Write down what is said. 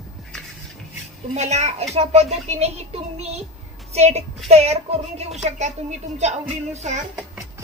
तुम्हाला अशा पद्धतीनेही तुम्ही सेट तयार करून घेऊ शकता तुम्ही तुमच्या आवडीनुसार.